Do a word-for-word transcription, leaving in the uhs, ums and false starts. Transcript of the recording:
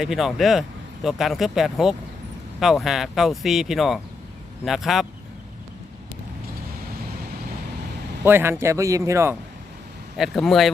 พี่น้องเด้อตัวกันคือแปดหก เก้าห้าเก้าสี่พี่น้อง นะครับ โอ้ยหันใจบ่อิ่มพี่น้อง แอดก็เมื่อย